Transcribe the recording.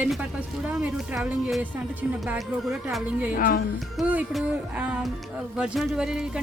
Journey purpose కూడా మీరు travelling చేస్తా అంటే చిన్న బ్యాగ్ లో కూడా ట్రావెలింగ్ చేయొచ్చు. ఇప్పుడు ఒరిజినల్ జ్యువెలరీ.